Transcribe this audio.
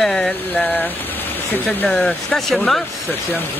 C'est un stationnement. 17e.